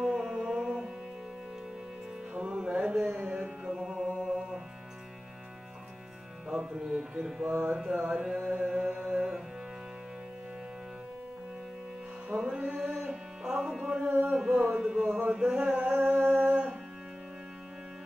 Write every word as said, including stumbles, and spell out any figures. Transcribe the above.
हम मैले कबहूँ अपनी कृपा धार। हमरे अवगुण बहुत बहुत है।